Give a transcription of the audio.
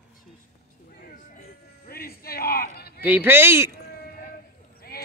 Ready, stay hot. BP.